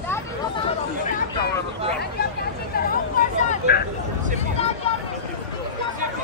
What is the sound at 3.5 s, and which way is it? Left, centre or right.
Vehicle, left.